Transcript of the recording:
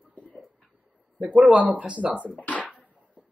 で、これを足し算するんです。